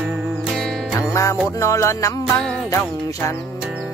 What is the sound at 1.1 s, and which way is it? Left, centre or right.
Music, left.